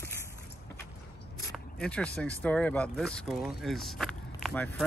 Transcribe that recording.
Interesting story about this school is my friend.